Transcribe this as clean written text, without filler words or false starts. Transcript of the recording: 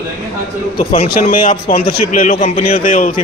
तो फंक्शन में आप स्पॉन्सरशिप ले लो कंपनियों से, उसी।